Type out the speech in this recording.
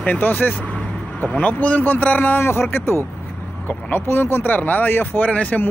Entonces, como no pudo encontrar nada mejor que tú, como no pudo encontrar nada ahí afuera en ese mundo,